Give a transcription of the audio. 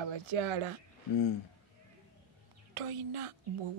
Abakyala toyina.